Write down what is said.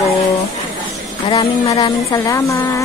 Maraming maraming salamat.